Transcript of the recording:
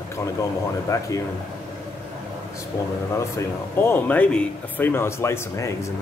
Kind of gone behind her back here and spawned another female. Or maybe a female has laid some eggs and